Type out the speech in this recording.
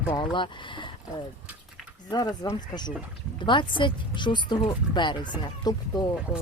Зараз вам скажу, 26 березня, тобто.